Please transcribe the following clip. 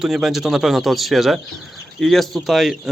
Tu nie będzie, to na pewno to odświeżę. I jest tutaj.